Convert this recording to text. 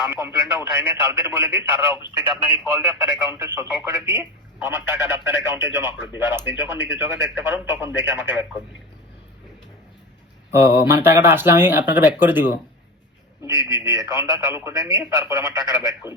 আমি কমপ্লেনটা উঠাই নিয়ে স্যারদের বলে দিই, স্যাররা অফিস থেকে আপনাকে কল দিয়ে আপনার অ্যাকাউন্টে সচল করে দিয়ে আমার টাকাটা আপনার অ্যাকাউন্টে জমা করে দিবে। আর আপনি যখন নিজে চোখে দেখতে পারেন তখন দেখে আমাকে ব্যাক করে দিন। ও, মানে টাকাটা আসলে আমি আপনাকে ব্যাক করে দিব? জি জি জি, অ্যাকাউন্টটা চালু করে নিয়ে তারপর আমার টাকাটা ব্যাক করে।